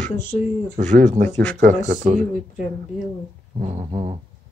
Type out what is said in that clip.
Это жир. Жир на кишках, красивый, который. Прям белый. Угу.